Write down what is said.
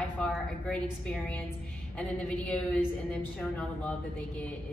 By far a great experience, and then the videos and them showing all the love that they get.